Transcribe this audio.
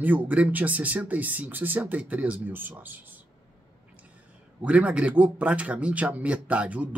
O Grêmio tinha 65, 63 mil sócios. O Grêmio agregou praticamente a metade, o